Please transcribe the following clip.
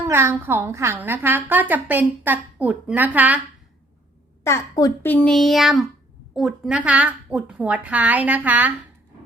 รางของขลังนะคะ ก็จะเป็นตะกรุดนะคะ ตะกรุดปิเนียม อุดนะคะ อุดหัวท้ายนะคะ